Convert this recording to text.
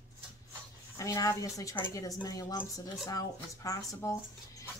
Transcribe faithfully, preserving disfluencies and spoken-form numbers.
I mean, obviously try to get as many lumps of this out as possible.